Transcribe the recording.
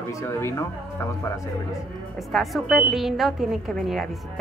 Servicio de vino, estamos para servirles. Está súper lindo, tienen que venir a visitar.